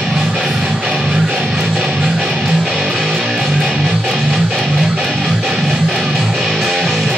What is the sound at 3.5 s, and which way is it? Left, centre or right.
Music, centre.